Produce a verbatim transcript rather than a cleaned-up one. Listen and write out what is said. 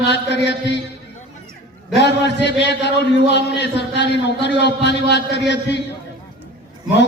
વાત કરી હતી. દર વર્ષે બે કરોડ યુવાઓને સરકારી નોકરીઓ આપવાની વાત કરી હતી.